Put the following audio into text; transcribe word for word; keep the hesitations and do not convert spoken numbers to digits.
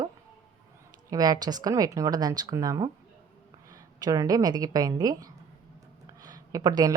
ఇవి యాడ్ చేసుకొని వీటిని కూడా దంచుకుందాము. చూడండి, మెదిగిపోయింది. ఇప్పుడు దీనిలో.